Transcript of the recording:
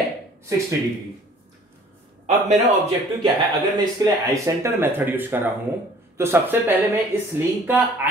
60 degree. अब मेरा objective क्या है, अगर मैं इसके लिए आई centre method use कर रहा हूं तो सबसे पहले मैं इस लिंक का